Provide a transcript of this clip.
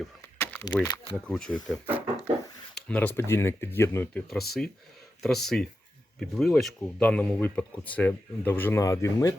Ви накручуєте на розподільник, під'єднуєте троси. Троси під вилочку, в даному випадку це довжина 1 метр.